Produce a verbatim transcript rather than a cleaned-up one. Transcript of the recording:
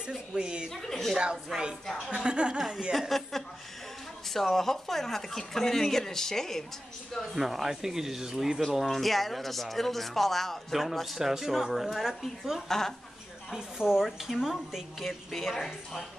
With without gray. Yes. So hopefully I don't have to keep coming in and getting it shaved. No, I think you should just leave it alone. forget Yeah, it'll just it'll just about it now. fall out. Don't obsess over You know, a it. lot of people Uh-huh. before chemo, they get better.